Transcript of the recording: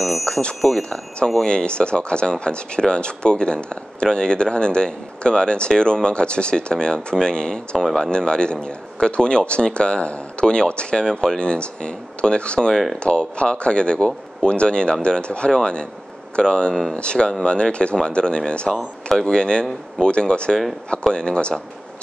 큰 축복이다. 성공에 있어서 가장 반드시 필요한 축복이 된다. 이런 얘기들을 하는데 그 말은 지혜로움만 갖출 수 있다면 분명히 정말 맞는 말이 됩니다. 그러니까 돈이 없으니까 돈이 어떻게 하면 벌리는지 돈의 속성을 더 파악하게 되고 온전히 남들한테 활용하는 그런 시간만을 계속 만들어내면서 결국에는 모든 것을 바꿔내는 거죠.